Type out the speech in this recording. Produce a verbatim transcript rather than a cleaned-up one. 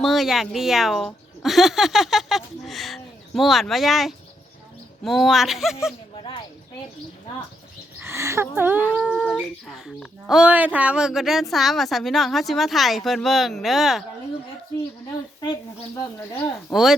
มืออย่างเดียว ม่วนบ่ยาย ม่วน เพลงเนี่ยบ่ได้เต้นเนาะ โอ้ยถ้าเบิ่งก็เดินสามว่าซั่นพี่น้องเฮาสิมาถ่ายเพิ่นเบิ่งเด้อ อย่าลืม เอฟ ซี เพิ่นเด้อเต้นให้เพิ่นเบิ่งแล้วเด้อ โอ้ย